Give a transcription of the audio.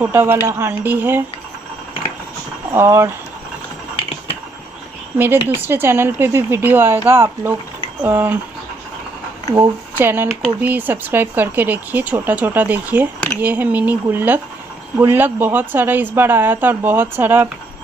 छोटा वाला हांडी है। और मेरे दूसरे चैनल पे भी वीडियो आएगा, आप लोग वो चैनल को भी सब्सक्राइब करके रखिए, छोटा छोटा देखिए। ये है मिनी गुल्लक। गुल्लक बहुत सारा इस बार आया था और बहुत सारा।